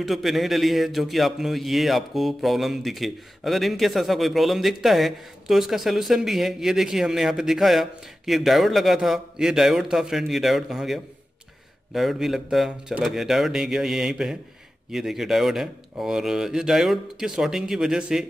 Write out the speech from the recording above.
YouTube पे नहीं डली है जो कि आपने ये आपको प्रॉब्लम दिखे। अगर इनकेस ऐसा कोई प्रॉब्लम दिखता है तो इसका सोल्यूशन भी है। ये देखिए हमने यहाँ पे दिखाया कि एक डायोड लगा था, ये डायोड था फ्रेंड, ये डायोड कहाँ गया, डायोड भी लगता चला गया, डायोड नहीं गया, ये यहीं पे है। ये देखिए डायोड है, और इस डायोड के शॉर्टिंग की वजह से।